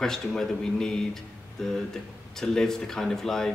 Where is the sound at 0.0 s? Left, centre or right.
Centre.